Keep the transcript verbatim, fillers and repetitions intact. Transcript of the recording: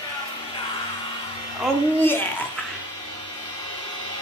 Oh yeah!